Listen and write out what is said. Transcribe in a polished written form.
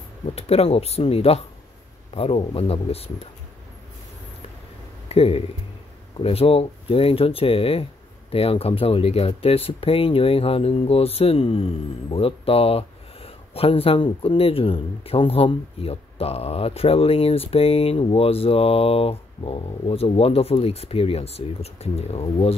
뭐 특별한 거 없습니다. 바로 만나보겠습니다. 오케이. 그래서 여행 전체에 대한 감상을 얘기할 때 스페인 여행하는 것은 뭐였다? 환상 끝내주는 경험이었다. Traveling in Spain was a wonderful experience. 이거 좋겠네요. Was.